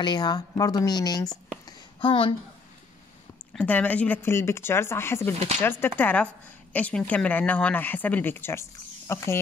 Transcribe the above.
عليها برضو meanings. هون مثلا لما أجيب لك في ال pictures، على حسب ال pictures بدك تعرف إيش بنكمل عنا هون على حسب ال pictures، okay.